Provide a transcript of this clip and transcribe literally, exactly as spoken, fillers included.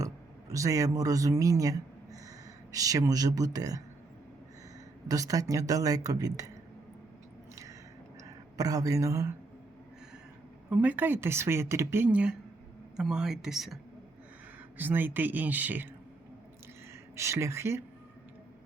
Взаєморозуміння ще може бути достатньо далеко від правильного. Вмикайте своє терпіння, намагайтеся знайти інші шляхи.